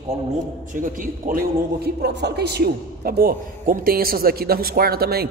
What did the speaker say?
Cola o logo, chega aqui, colei o logo aqui, pronto, fala que é Stihl. Acabou. Como tem essas daqui da Husqvarna também.